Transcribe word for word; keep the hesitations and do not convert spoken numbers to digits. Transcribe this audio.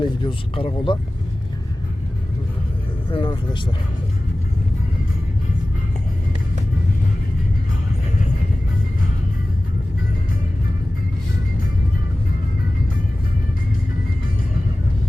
Gidiyoruz karakola. Öyle arkadaşlar.